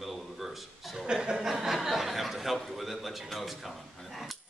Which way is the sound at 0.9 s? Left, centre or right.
Centre.